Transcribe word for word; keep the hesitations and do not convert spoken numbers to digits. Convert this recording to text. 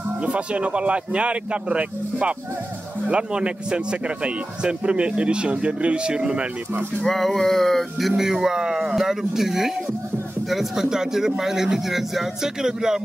Ñu fas yéene ko laaj ñaari kaddu rek. Pape, lan moo nekk seen secret tey, seen première édition ngeen réussir lu mel nii, Pape? Waaw, di nuyu waa Ladoum T V, téléspectateur yëpp, maa ngi leen di di leen ziar. Secret bi daal.